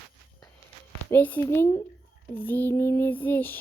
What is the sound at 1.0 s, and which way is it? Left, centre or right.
Speech, centre.